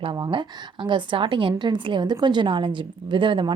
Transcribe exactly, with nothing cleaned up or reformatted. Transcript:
வாங்க. அங்கே ஸ்டார்டிங் என்ட்ரன்ஸ்லேயே வந்து கொஞ்சம் நாலஞ்சு விதவிதமான.